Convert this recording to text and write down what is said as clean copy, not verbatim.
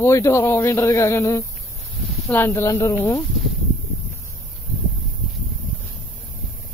போயிட்டு வரோம் அப்படின்றதுக்காகன்னு விளாண்டு விளாண்டு வருவோம்.